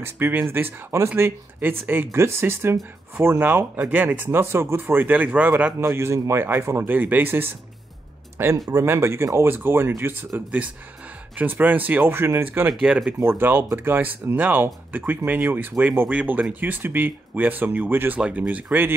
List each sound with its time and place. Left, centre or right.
0.0 s speech: right
5.8 s speech: right
6.9 s speech: right